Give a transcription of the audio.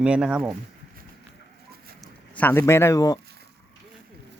เมตรนะครับผม30 เมตรได้พี่โบ